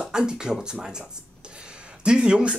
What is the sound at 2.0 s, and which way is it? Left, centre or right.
Speech, right.